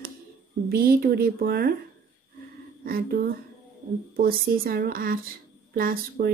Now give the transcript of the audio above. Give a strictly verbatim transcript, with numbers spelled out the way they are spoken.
B to the power এইটো পঁচিছ আৰু আঠ প্লাছ কৰি।